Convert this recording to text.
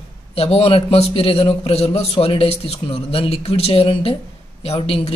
Above 1 atmosphere ఏదైనా ఒక ప్రెజర్లో solid ice తీసుకున్నారు, దాన్ని లిక్విడ్ చేయాలంటే you have to increase.